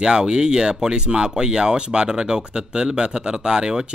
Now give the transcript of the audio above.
ጊዜያዊ የፖሊስ ማቆያዎች ባደረገው ክትትል በተጠርጣሪዎች።